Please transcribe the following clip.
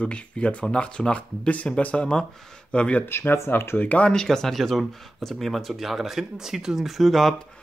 Wirklich, wie gesagt, von Nacht zu Nacht ein bisschen besser immer. Wie gesagt, Schmerzen aktuell gar nicht. Gestern hatte ich ja so ein, als ob mir jemand so die Haare nach hinten zieht, so ein Gefühl gehabt.